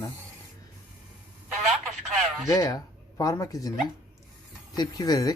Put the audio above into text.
Veya parmak izine tepki vererek.